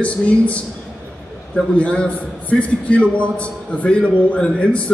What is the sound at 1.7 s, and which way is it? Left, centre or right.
A man's voice, centre.